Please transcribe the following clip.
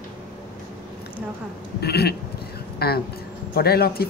แล้วค่ะ พอได้รอบที่